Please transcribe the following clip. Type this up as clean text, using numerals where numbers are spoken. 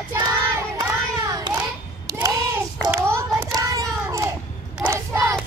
हटाना है, देश को बचाना है। भ्रष्टाचार।